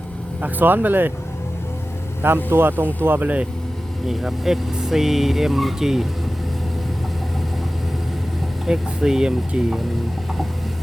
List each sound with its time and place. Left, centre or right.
0.6 s speech: right
2.2 s speech: right
4.0 s speech: centre
8.6 s speech: centre